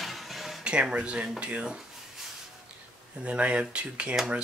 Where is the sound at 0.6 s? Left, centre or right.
Centre.